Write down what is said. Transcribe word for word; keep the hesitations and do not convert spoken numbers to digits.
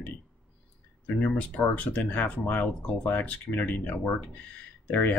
There are numerous parks within half a mile of Colfax Community Network. The area.